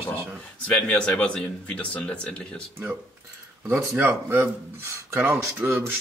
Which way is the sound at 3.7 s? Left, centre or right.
Right.